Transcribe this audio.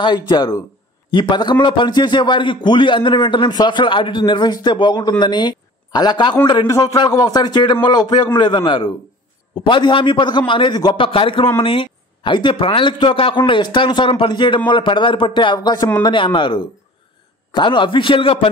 ఇచ్చారు. ఈ పథకంలో పనిచేసే వారికి కూలీ అందిన వెంటనే సోషల్ ఆడిట్ నిర్వహిస్తే బాగుంటుందని, అలా కాకుండా 2 సంవత్సరాలకు ఒకసారి చేయడం వల్ల ఉపయోగం లేదన్నారు. ఉపాధి హామీ పథకం అనేది గొప్ప కార్యక్రమమని, అయితే ప్రణాళికతో కాకుండా ఇష్టానుసారం పనిచేయడం వల్ల పెడదారి పట్టే అవకాశం ఉందని అన్నారు. తాను అఫీషియల్గా